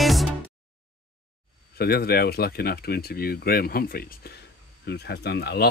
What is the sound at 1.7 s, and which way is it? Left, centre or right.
Speech, left.